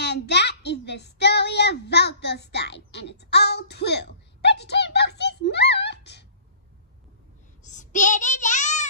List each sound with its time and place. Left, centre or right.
0.0 s child singing: left
7.6 s child singing: left